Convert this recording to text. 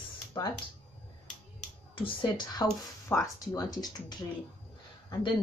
Part to set how fast you want it to drill. And then